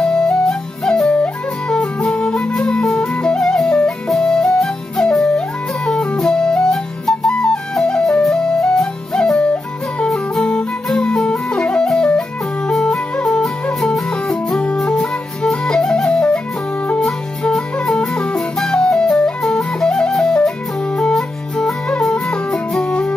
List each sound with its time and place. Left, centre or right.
0.0 s flute: centre
1.8 s music: centre
2.1 s flute: centre
9.4 s music: centre
10.0 s music: centre
22.8 s music: centre